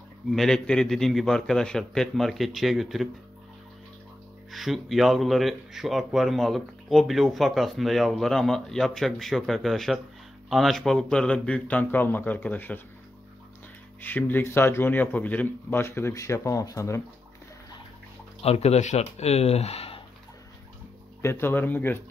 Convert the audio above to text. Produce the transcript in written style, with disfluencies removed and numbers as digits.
Melekleri dediğim gibi arkadaşlar pet marketçiye götürüp şu yavruları şu akvaryuma alıp, o bile ufak aslında yavruları ama yapacak bir şey yok arkadaşlar. Anaç balıkları da büyük tanka almak arkadaşlar. Şimdilik sadece onu yapabilirim. Başka da bir şey yapamam sanırım. Arkadaşlar betalarımı göster.